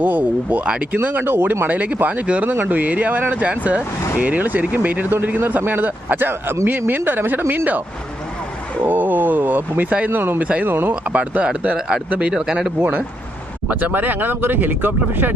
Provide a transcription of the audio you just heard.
അടിക്കുന്നതും കണ്ടു, ഓടി മടയിലേക്ക് പാഞ്ഞ് കയറുന്നതും കണ്ടു. ഏരിയ ആവാനാണ് ചാൻസ്. ഏരിയകൾ ശരിക്കും ബെയിറ്റ് എടുത്തുകൊണ്ടിരിക്കുന്ന ഒരു സമയമാണിത്. അച്ഛാ, മീനുണ്ടോ രമേശേട്ടാ? മീനുണ്ടോ? ഓ, മിസ്സായി തോണു, മിസ്സായി തോണു. അപ്പോൾ അടുത്ത ബെയിറ്റ് ഇറക്കാനായിട്ട് പോവാണ് മച്ചന്മാരെ. അങ്ങനെ നമുക്കൊരു ഹെലികോപ്റ്റർ ഫിഷ്.